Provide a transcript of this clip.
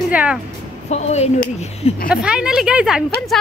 Finally guys हामी पनि।